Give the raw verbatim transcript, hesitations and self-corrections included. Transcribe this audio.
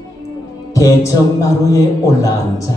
대청마루에 올라앉아.